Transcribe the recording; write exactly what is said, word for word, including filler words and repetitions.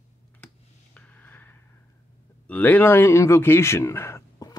Leyline Invocation.